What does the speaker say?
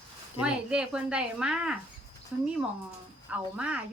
ห้วย เลขเพิ่นได้มา เพิ่นมีหม่องเอามา